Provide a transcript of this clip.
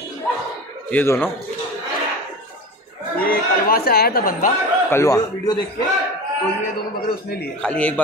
ये दोनों? ये कलवा से आया था बंदा। कलवा। वीडियो देख के, तो ये दोनों बकरे उसने लिए। खाली एक।